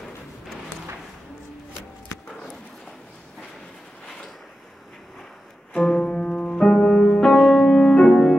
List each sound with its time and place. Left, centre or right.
5.8 s music: centre